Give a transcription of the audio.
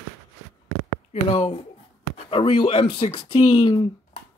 You know, a real M16.